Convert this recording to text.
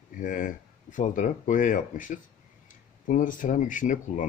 ufaltarak boya yapmışız. Bunları seramik işinde kullandık.